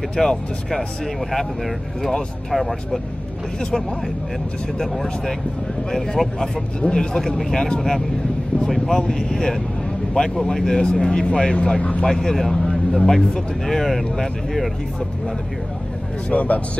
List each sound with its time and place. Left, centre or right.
0.1 s speech: centre
2.5 s speech: centre
4.7 s speech: centre
6.8 s speech: centre
12.1 s speech: centre
16.3 s speech: left